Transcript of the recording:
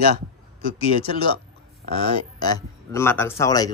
Nha, cực kỳ chất lượng. Đấy, đây, mặt đằng sau này.